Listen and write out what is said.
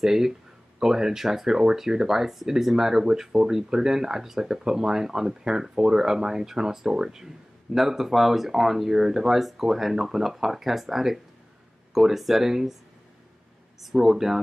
Saved, go ahead and transfer it over to your device. It doesn't matter which folder you put it in. I just like to put mine on the parent folder of my internal storage. Now that the file is on your device, go ahead and open up Podcast Addict. Go to Settings, scroll down.